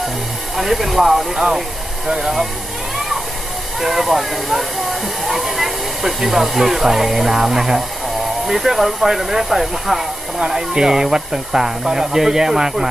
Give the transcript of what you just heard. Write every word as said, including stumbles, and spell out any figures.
อันนี้เป็นวาล์วนี่ อ้าวเจอแล้วครับ เจอบ่อยจังเลย ฝึกที่บาง รถไฟน้ำนะครับ มีเสื้อกับรถไฟแต่ไม่ได้ใส่มา ทำงานไอ้ เกวัดต่างๆนะครับ เยอะแยะมากมาย